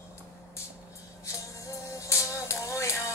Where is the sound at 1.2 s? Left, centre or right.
Left.